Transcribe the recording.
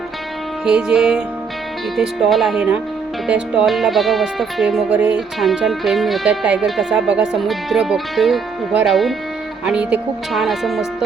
हे जे इथे स्टॉल आहे ना, तर त्या स्टॉलला बघा मस्त फ्रेम वगैरे छान छान फ्रेम मिळतात. टायगर कसा बघा समुद्र बघतोय उभा राहून आणि इथे खूप छान असं मस्त.